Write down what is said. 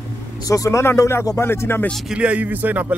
So unaona ndo ule ako pale chini ameshikilia hivi, so inapeleka.